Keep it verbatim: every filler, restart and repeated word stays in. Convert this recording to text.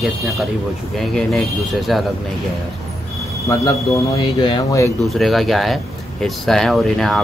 इतने करीब हो चुके हैं कि इन्हें एक दूसरे से अलग नहीं किया जा सकता। मतलब दोनों ही जो हैं वो एक दूसरे का क्या है, हिस्सा है और इन्हें आप।